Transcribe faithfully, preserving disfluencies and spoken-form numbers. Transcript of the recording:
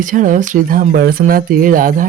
এছাড়াও শ্রীধাম বারসানাতে রাধা।